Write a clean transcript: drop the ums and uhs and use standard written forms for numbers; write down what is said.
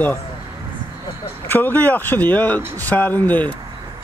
Kölgə yaxşıdır ya, sərindir.